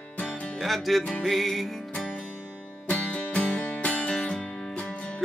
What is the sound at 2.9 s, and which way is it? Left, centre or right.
Music, left.